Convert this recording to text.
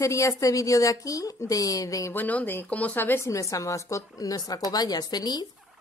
Sería este vídeo de aquí, de cómo saber si nuestra cobaya es feliz.